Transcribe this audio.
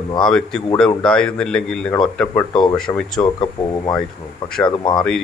ആ വ്യക്തി കൂടെ ഉണ്ടായിരുന്നില്ലെങ്കിൽ നിങ്ങൾ ഒറ്റപ്പെട്ടോ വിഷമിച്ചോ ഒക്കെ പോകുമായിരുന്നു. പക്ഷെ അത് മാറി.